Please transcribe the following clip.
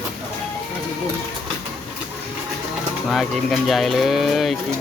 มากินกันใหญ่เลยกิน